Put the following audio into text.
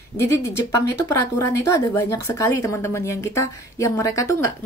Jadi di Jepang itu peraturan itu ada banyak sekali teman-teman yang mereka tuh nggak.